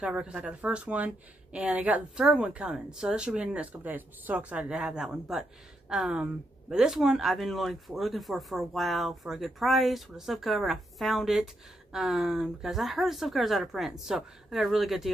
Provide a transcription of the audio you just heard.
Cover because I got the first one and I got the third one coming. So that should be in the next couple days. I'm so excited to have that one. But this one I've been looking for a while for a good price with a slipcover, and I found it because I heard the slipcover's out of print. So I got a really good deal.